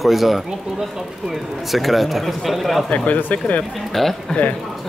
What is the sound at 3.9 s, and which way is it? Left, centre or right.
Speech, centre.